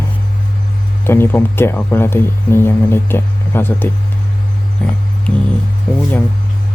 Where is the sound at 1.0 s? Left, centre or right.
Centre.